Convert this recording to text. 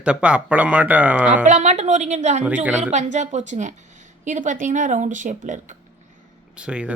தப்ப அப்பளமாட்டம். அப்பளமாட்டம் நொறுங்கி இந்த 5 உயிர் பஞ்சா போச்சுங்க. இது பார்த்தீங்கன்னா ரவுண்டு ஷேப்பில் இருக்குது. ஸோ இதை.